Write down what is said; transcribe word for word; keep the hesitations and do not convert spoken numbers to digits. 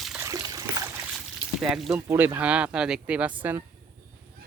তো একদম পুরো ভাঙা, আপনারা দেখতেই পাচ্ছেন।